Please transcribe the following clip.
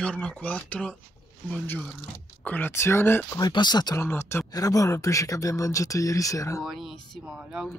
Giorno 4, buongiorno. Colazione, come hai passato la notte? Era buono il pesce che abbiamo mangiato ieri sera? Buonissimo, l'ho